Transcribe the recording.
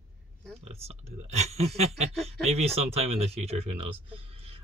No? Let's not do that. Maybe sometime in the future, who knows.